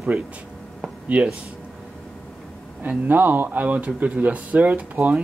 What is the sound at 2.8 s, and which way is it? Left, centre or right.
Speech, right.